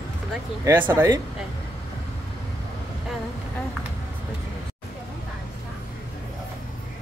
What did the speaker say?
Essa daqui. Essa daí? É. É, né? É. Essa daqui.